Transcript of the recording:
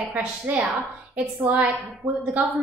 Crashed there. It's like the government.